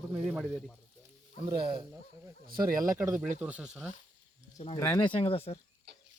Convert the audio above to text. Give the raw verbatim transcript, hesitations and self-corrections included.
ಇದೇ ಮಾಡಿದೆ ರೀ. ಅಂದ್ರೆ ಸರ್, ಎಲ್ಲ ಕಡೆದು ಬೆಳೆ ತೋರಿಸ್ರಿ ಸರ್. ಚೆನ್ನಾಗಿ. ಗ್ರೈನೇಜ್ ಹೆಂಗದ ಸರ್?